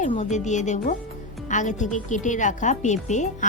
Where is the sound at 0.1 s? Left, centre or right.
Left.